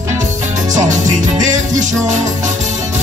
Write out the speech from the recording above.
Something there to show.